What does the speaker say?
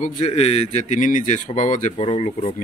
Tabuk je tinini je sobao je borok lukurokni.